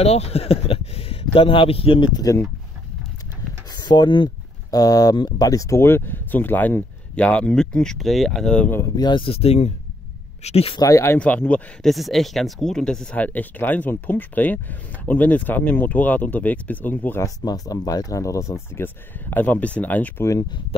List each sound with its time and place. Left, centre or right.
1.3 s speech: left
3.7 s speech: left
4.6 s speech: left
5.9 s speech: left; by 8.5 s centre
8.5 s speech: left
8.9 s speech: left
10.8 s speech: left
11.1 s speech: centre
11.8 s speech: centre
13.2 s speech: left
17.5 s speech: left
19.3 s speech: centre